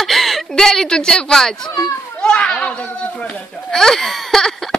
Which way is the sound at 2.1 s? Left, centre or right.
Centre.